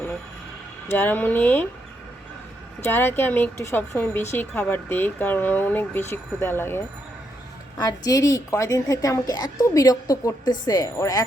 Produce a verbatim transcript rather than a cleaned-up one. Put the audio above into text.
জারামণি, যারাকে আমি একটু সবসময় বেশি খাবার দিই, কারণ ওর অনেক বেশি ক্ষুধা লাগে। আর জেরি কয়দিন থেকে আমাকে এত বিরক্ত করতেছে, ওর।